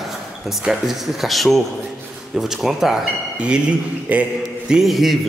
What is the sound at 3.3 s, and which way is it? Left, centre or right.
Speech, centre.